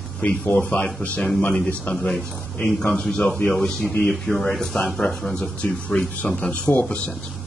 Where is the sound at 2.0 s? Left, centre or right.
Centre.